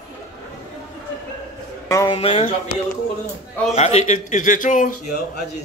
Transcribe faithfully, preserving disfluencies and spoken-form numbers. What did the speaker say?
On, man. Drop me yellow quarter. Oh, I, is, is that yours? Yo, I just.